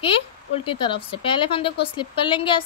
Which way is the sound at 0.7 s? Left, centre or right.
Centre.